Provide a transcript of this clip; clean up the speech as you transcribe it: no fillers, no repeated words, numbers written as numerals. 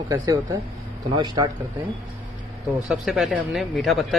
कैसे होता है। तो now start करते हैं। तो सबसे पहले हमने मीठा पत्ता।